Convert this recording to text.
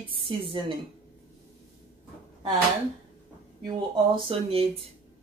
Seasoning, and you will also need